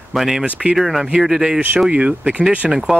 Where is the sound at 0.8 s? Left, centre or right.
Centre.